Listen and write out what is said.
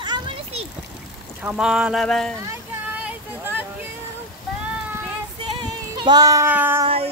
I want to see. Come on, Evan. Bye, guys. I love you. Bye. Be safe. Bye.